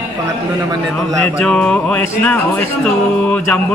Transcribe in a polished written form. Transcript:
Pangatlo naman nitong laban. Medyo OS na, OS to Jumbo.